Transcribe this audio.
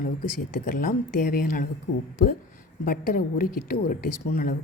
அளவுக்கு சேர்த்துக்கலாம். தேவையான அளவுக்கு உப்பு, பட்டரை உருக்கிட்டு 1 டீஸ்பூன் அளவுக்கு.